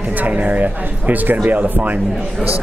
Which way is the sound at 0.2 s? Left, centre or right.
Right.